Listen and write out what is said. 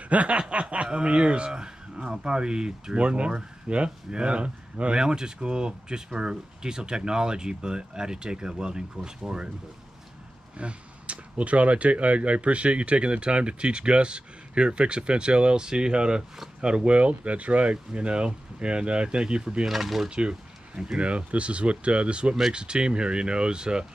How many years? Oh, probably 3 or 4. Yeah? Yeah. Right. I mean, I went to school just for diesel technology, but I had to take a welding course for it. But, yeah. Well, Trout, I appreciate you taking the time to teach Gus here at Fix-A-Fence LLC how to weld. That's right, you know, and I thank you for being on board too. Thank you. You know, this is what makes a team here. You know, is.